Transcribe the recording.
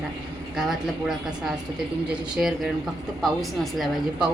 गावातला पोळा कसा असतो ते तुमच्याशी शेअर करेन. फक्त पाऊस नसला पाहिजे. पाऊस.